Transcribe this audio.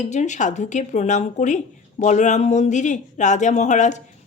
একজন সাধুকে প্রণাম করে বলরাম মন্দিরে রাজা মহারাজ।